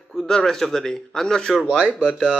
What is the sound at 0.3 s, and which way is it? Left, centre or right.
Speech, centre.